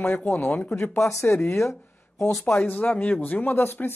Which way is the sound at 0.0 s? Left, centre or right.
Left.